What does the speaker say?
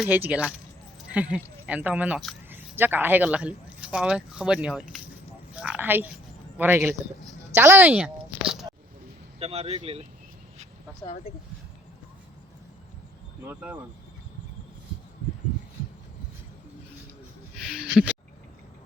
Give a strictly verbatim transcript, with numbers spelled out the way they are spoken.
હેજ ગયેલા એમ તો અમે નો જા કાળા હે કર ખાલી, પણ હવે ખબર નહીં, હવે કાળા હાઈ ભરાઈ ગયેલી છે. ચાલે ને અહીંયા. તમારું એક લઈ લે. પાછા આવે તે કે. લોટ.